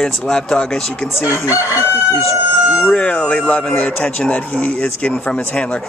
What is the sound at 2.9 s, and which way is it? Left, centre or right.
Speech, left.